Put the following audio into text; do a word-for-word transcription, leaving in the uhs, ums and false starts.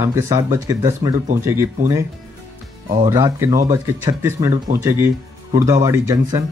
शाम के सात बज के दस मिनट पर पहुंचेगी पुणे और रात के नौ बज के छत्तीस मिनट पर पहुंचेगी कुर्दावाड़ी जंक्शन।